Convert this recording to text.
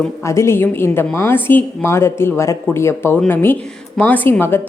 அதுலேயும் இந்த மாசி மாதத்தில் வரக்கூடிய பௌர்ணமி மாசி மகத்.